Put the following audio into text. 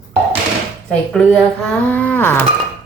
ใส่เกลือค่ะ